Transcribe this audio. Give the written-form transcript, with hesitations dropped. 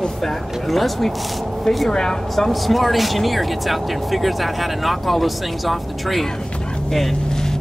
Factor. Unless we figure out, some smart engineer gets out there and figures out how to knock all those things off the tree and